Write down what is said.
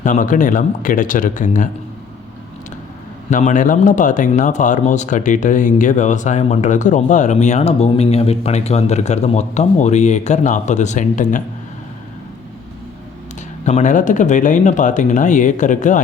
நமக்கு நிலம் கிடைச்சிருக்குங்க. நம்ம நிலம்னு பார்த்தீங்கன்னா ஃபார்ம் ஹவுஸ் கட்டிட்டு இங்கே விவசாயம் பண்ணுறதுக்கு ரொம்ப அருமையான பூமிங்க விற்பனைக்கு வந்திருக்கிறது. மொத்தம் 1 ஏக்கர் 40 சென்ட்டுங்க. நம்ம நிலத்துக்கு விலைன்னு பார்த்தீங்கன்னா ஏக்கருக்கு